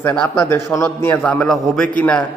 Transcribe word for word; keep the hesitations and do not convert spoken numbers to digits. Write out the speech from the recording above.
আপনাদের সনদ নিয়ে ঝামেলা হবে কিনা।